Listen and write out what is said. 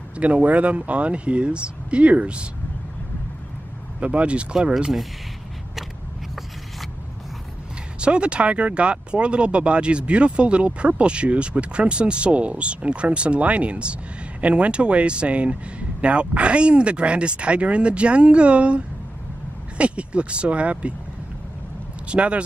He's going to wear them on his ears. Babaji's clever, isn't he? So the tiger got poor little Babaji's beautiful little purple shoes with crimson soles and crimson linings, and went away saying, "Now I'm the grandest tiger in the jungle." He looks so happy. So now there's